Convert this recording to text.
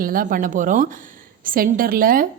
தான் பண்ண போகிறோம். சென்டரில்.